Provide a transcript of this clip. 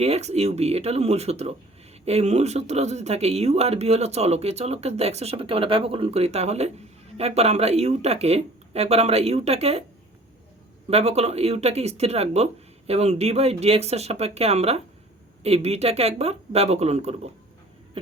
X U B, এটা হলো মূল সূত্র। এই মূল সূত্র যদি থাকে, U R B হলো চলক, এই চলককে যদি এক্সের সাপেক্ষে আমরা ব্যবকলন করি, তাহলে একবার আমরা ইউটাকে ব্যবকলন, ইউটাকে স্থির রাখবো এবং ডি বাই ডিএক্সের সাপেক্ষে আমরা এই বিটাকে একবার ব্যবকলন করব।